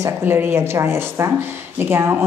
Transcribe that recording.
اکولری یک جای است دیگه.